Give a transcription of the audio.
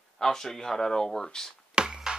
I'll show you how that all works.